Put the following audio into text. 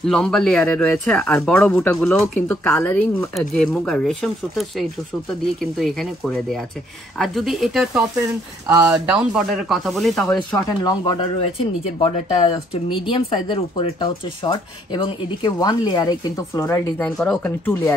লম্বা লেয়ারে রয়েছে। আর বড় বুটাগুলোও কিন্তু কালারিং যে মুগার রেশম সুতো, সেই সুতো দিয়ে কিন্তু এখানে করে দেওয়া আছে। আর যদি এটা top and down বর্ডারের কথা বলি, তাহলে short and long border রয়েছে। নিচের বর্ডারটা হচ্ছে মিডিয়াম সাইজের, উপরেরটা হচ্ছে শর্ট, এবং এদিকে ওয়ান লেয়ারে কিন্তু ফ্লোরাল ডিজাইন করা, ওখানে টু লেয়ার।